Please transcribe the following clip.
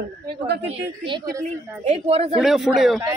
तुका कितली एक वर्स. फुडें फुडें.